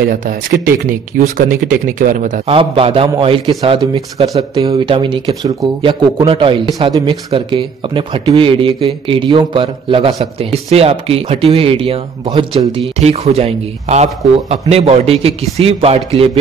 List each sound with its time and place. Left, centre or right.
0.0 s speech: right